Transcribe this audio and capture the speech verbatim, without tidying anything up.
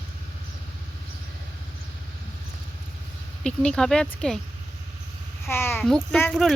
Picnic হবে আজকে? হ্যাঁ। মুখ টুক পুরো।